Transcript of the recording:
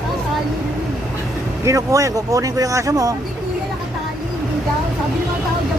Nakatali naman. Kinukuha yan, kukunin ko yung aso mo. Hindi kuya, nakatali. Hindi daw. Sabi ng mga tao dyan,